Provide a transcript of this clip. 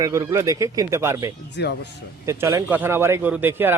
গরুগুলো দেখে কিনতে পারবে। জি অবশ্যই। তো চলেন কথা না বাড়াই গরু দেখি। আর।